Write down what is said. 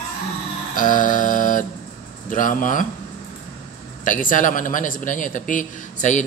Drama. Tak kisahlah mana-mana sebenarnya, tapi saya